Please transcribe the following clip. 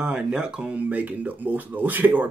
Capcom making most of those.